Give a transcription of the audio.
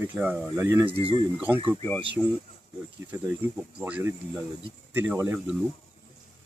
Avec la Lyonnaise des Eaux, il y a une grande coopération qui est faite avec nous pour pouvoir gérer la dite télé-relève de l'eau.